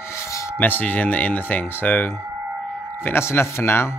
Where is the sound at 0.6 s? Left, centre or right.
Left.